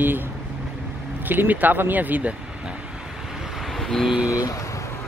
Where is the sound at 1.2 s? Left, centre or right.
Right.